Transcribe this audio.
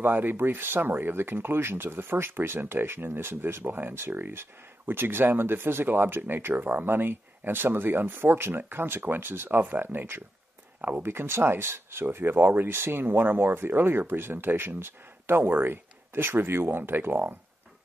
Provide a brief summary of the conclusions of the first presentation in this Invisible Hand series, which examined the physical object nature of our money and some of the unfortunate consequences of that nature. I will be concise, so if you have already seen one or more of the earlier presentations, don't worry, this review won't take long.